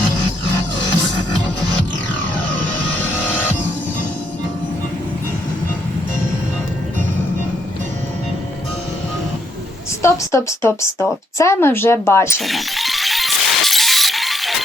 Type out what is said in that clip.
Стоп, стоп, стоп, стоп. Це ми вже бачили.